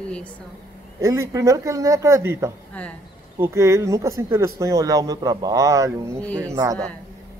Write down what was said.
Isso. Ele, primeiro que ele nem acredita. É. Porque ele nunca se interessou em olhar o meu trabalho, não fez nada. É.